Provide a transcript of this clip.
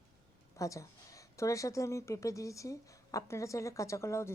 ভাজা। থোড়ের সাথে আমি পেঁপে দিয়েছি, আপনারা চাইলে কাঁচা কলাও।